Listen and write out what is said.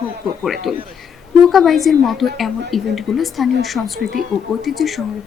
করে তোলে। নৌকা বাইচের মতো এমন ইভেন্টগুলো স্থানীয় সংস্কৃতি ও ঐতিহ্য সংরক্ষণ।